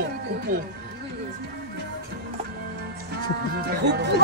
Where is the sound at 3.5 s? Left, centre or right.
Right.